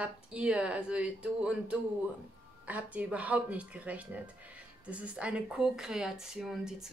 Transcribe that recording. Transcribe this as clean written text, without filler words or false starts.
Habt ihr, also du und du, habt ihr überhaupt nicht gerechnet. Das ist eine Co-Kreation, die